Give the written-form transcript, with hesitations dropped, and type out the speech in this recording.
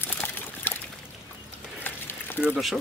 প্রিয় দর্শক।